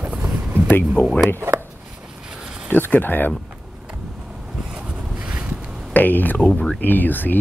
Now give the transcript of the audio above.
Big boy. Just could have egg over easy.